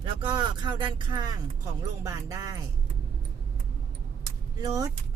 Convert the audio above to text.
แล้วก็เข้าด้านข้างของโรงพยาบาลได้ รถ